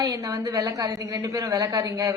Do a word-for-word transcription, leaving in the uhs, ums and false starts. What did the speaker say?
என்ன வந்து வெள்ளக்காரி, நீங்க ரெண்டு பேரும் வெள்ளக்காரிங்க.